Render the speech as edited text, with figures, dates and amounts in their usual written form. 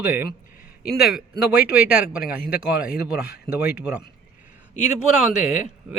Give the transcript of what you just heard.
இந்த ஒயிட் ஒயிட்டாக இருக்குது பாருங்க, இந்த இது பூரா, இந்த ஒயிட் பூரா, இது பூரா வந்து.